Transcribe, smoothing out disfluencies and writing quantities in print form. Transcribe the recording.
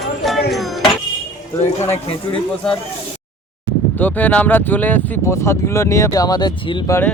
তো এখানে খিচুড়ি প্রসাদ। তো ফের আমরা চলে এসেছি প্রসাদগুলো নিয়ে আমাদের ঝিল পাড়ে।